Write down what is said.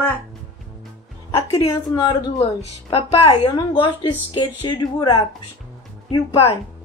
É? A criança na hora do lanche. Papai, eu não gosto desse skate cheio de buracos. E o pai?